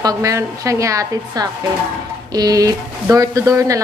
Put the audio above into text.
Pag meron siyang ihatid sa akin, door to door na lang.